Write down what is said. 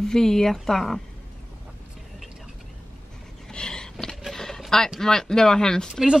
Veta. Nej, men det var hemskt. Men det är så.